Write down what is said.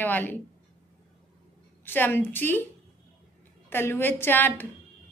वाली। चमची, तलुए चाट।